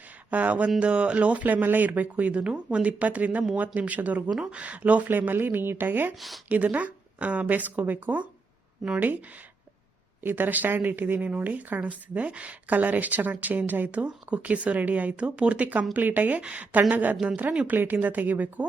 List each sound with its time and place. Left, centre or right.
0.3 s speech: right
5.1 s speech: right
6.1 s speech: centre
6.5 s a woman's voice: right
10.2 s a woman's voice: right
13.9 s speech: right
15.2 s a woman's voice: right
17.2 s speech: right
17.7 s a woman's voice: right